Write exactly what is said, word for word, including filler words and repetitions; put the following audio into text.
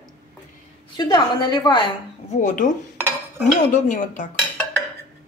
Сюда мы наливаем воду. Мне удобнее вот так.